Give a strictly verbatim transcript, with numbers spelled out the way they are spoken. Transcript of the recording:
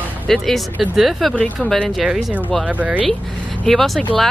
Dit is de fabriek van Ben en Jerry's in Waterbury. Hier was ik laatst.